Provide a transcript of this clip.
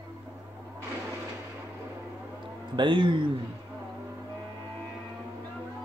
Boom.